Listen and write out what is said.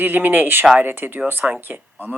Gerilimine işaret ediyor sanki.